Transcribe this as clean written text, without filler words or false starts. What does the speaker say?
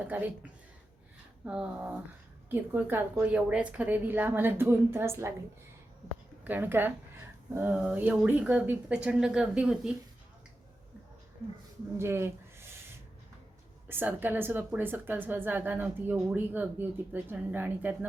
प्रकारे किरकोळ कारकोळ एवढ्याच खरेदीला आम्हाला 2 तास लागले, कारण का एवढी गर्दी, प्रचंड गर्दी होती. म्हणजे सरकारला सुद्धा, पुढे सरकारला सुद्धा जागा नव्हती, एवढी गर्दी होती प्रचंड. आणि त्यातनं.